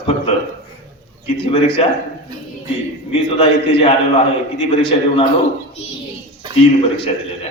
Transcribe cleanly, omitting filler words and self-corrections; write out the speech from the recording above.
फक्त. किती परीक्षा? तीन. मी सुद्धा इथे जे आलेलो आहे, किती परीक्षा देऊन आलो? तीन परीक्षा दिलेल्या.